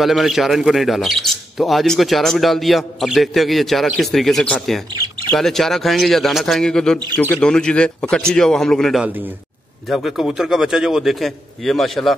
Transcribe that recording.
पहले मैंने चारा इनको नहीं डाला, तो आज इनको चारा भी डाल दिया। अब देखते हैं कि ये चारा किस तरीके से खाते हैं। पहले चारा खाएंगे या दाना खाएंगे, क्योंकि दोनों चीज़ें इकट्ठी जो है वो हम लोग ने डाल दी हैं। जबकि कबूतर का बच्चा जो वो देखें, ये माशाल्लाह।